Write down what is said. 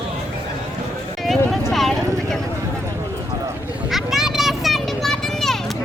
అక్క డ్రెస్ అంటిపోతుంది.